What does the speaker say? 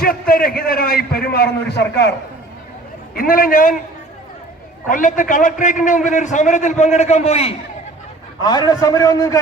മനുഷ്യത്വരഹിതരായി പെരുമാറുന്ന ഒരു സർക്കാർ. ഇന്നലെ ഞാൻ കൊല്ലത്ത് കളക്ടറേറ്റിന്റെ മുമ്പിൽ ഒരു സമരത്തിൽ പങ്കെടുക്കാൻ പോയി. ആരുടെ സമരം നിങ്ങൾക്ക്?